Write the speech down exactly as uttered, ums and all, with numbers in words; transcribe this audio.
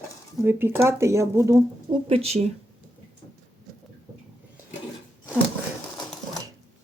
Випікати я буду у печі. Так.